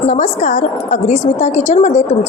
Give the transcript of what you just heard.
नमस्कार, अग्रिस्मिता किचनमध्ये तुमचं.